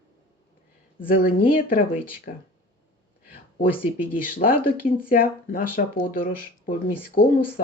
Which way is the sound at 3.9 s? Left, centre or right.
Left.